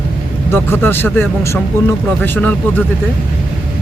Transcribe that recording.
দক্ষতার সাথে এবং সম্পূর্ণ প্রফেশনাল পদ্ধতিতে।